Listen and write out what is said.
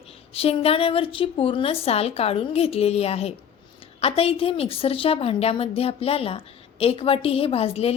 शेंगदाण्यावरची पूर्ण साल काढून घेतलेली आहे. आता इथे मिक्सरच्या भांड्यामध्ये आपल्याला एक वाटी हे भाजलेले.